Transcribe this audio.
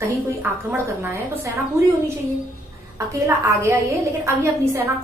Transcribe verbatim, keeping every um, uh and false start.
कहीं कोई आक्रमण करना है तो सेना पूरी होनी चाहिए। अकेला आ गया ये, लेकिन अब ये अपनी सेना।